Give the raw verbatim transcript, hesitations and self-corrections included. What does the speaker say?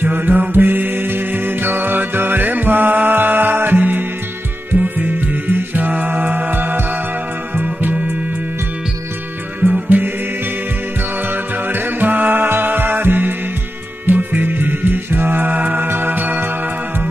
Cyono ngwino dore mwari ufitiye ijambo. Cyono ngwino dore mwari ufitiye ijambo.